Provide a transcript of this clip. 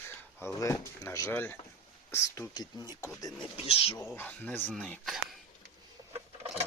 Але, на жаль, стукіт нікуди не пішов, не зник.